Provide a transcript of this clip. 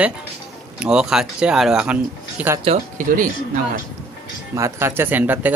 ও খাচ্ছে। আর এখন কি খাচ্ছ, খিচুড়ি না ভাত? ভাত খাচ্ছে সেন্টার থেকে।